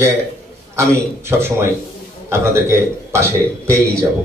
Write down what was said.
যে আমি সবসময় আপনাদেরকে পাশে পেয়েই যাব।